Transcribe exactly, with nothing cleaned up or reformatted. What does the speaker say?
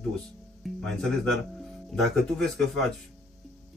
Dus. Mai înțeles? Dar dacă tu vezi că faci